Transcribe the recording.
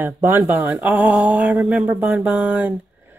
Bon Bon. Oh, I remember Bon Bon.